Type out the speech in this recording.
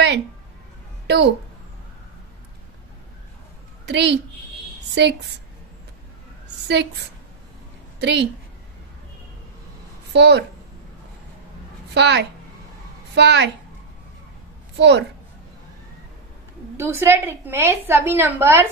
7 2 3 6 6 3 4 5 5 4। दूसरे ट्रिक में सभी नंबर।